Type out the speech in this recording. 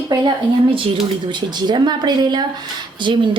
પહેલાં અહીંયા મેં જીરું લીધું છે. જીરામાં આપણે રહેલા જે મિનરલ